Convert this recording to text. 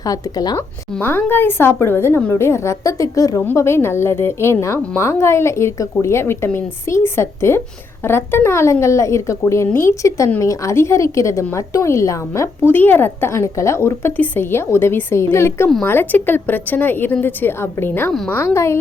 காத்துக்கலாம். மாங்காய் சாப்பிடுவது நம்மளுடைய ரத்தத்துக்கு ரொம்பவே நல்லது. ஏன்னா மாங்காயில் இருக்கக்கூடிய விட்டமின் சி சத்து இரத்த நாளங்களில் இருக்கக்கூடிய நீட்சித்தன்மையை அதிகரிக்கிறது மட்டும் இல்லாமல் புதிய இரத்த அணுக்களை உற்பத்தி செய்ய உதவி செய்யுது. உங்களுக்கு மலச்சிக்கல் பிரச்சனை இருந்துச்சு அப்படின்னா மாங்காயில்